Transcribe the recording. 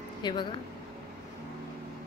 हे बघा.